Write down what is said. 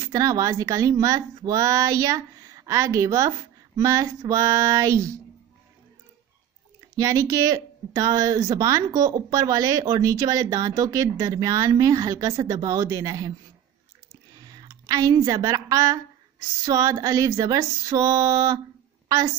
इस तरह आवाज़ निकालनी, मसवाया, आगे वफ, मसवाई, यानी कि ज़बान को ऊपर वाले और नीचे वाले दांतों के दरमियान में हल्का सा दबाव देना है। ऐन ज़बर आ, स्वाद अलिफ ज़बर स्व।